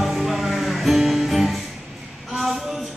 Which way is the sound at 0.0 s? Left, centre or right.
Centre.